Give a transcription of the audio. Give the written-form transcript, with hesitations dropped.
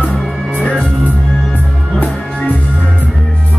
De su vida no existe.